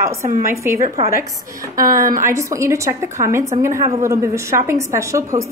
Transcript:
Some of my favorite products. I just want you to check the comments. I'm going to have a little bit of a shopping special posted.